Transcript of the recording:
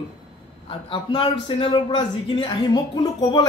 আপোনাৰ চেনেলৰ পৰা যিখিনি আহি মোক কোনো ক'ব।